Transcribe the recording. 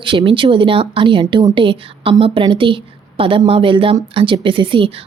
క్షమించు వదినా అని అంటూ ఉంటే, అమ్మ ప్రణతి పదమ్మ వెళ్దాం అని చెప్పేసేసి.